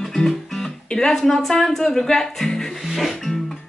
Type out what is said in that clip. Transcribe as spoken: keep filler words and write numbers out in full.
He left no time to regret.